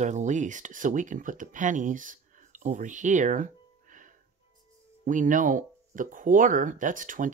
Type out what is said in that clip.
Are the least, so we can put the pennies over here. We know the quarter, that's 20.